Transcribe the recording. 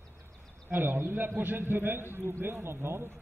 Alors, la prochaine femelle, s'il vous plaît, on en demande.